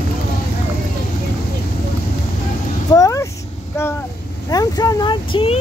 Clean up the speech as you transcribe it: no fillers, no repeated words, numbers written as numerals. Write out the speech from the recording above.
First, the Amtrak 19.